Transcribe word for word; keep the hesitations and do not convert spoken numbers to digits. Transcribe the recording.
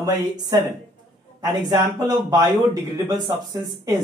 Number seven, an example of biodegradable substance is.